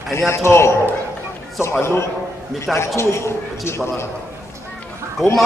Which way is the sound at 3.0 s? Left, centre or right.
Left.